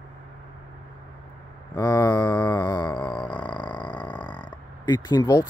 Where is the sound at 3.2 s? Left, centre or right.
Centre.